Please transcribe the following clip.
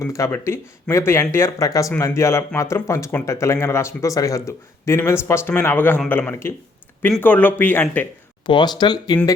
కాబట్టి మిగతా ఎన్టీఆర్, ప్రకాశం, నంద్యాల మాత్రం పంచుకుంటాయి తెలంగాణ రాష్ట్రంతో సరిహద్దు. దీని మీద స్పష్టమైన అవగాహన ఉండాలి మనకి. పిన్ కోడ్లో పి అంటే పోస్టల్ ఇండెక్స్.